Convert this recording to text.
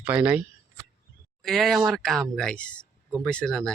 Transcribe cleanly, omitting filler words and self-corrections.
উপায় নাই, এয়াই আমাৰ কাম গাইছ, গম পাইছে না নাই?